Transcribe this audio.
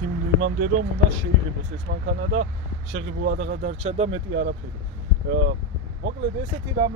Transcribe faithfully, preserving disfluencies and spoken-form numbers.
იმამდე, რომ უნდა შეიღებოს ეს მანქანა და შეღებულად დარჩა და მეტი არაფერი. მოკლედ ესეთი რამე.